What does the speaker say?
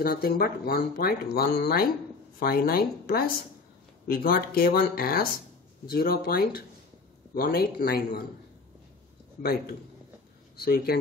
Nothing but 1.1959 plus we got K1 as 0.1891 by 2. So you can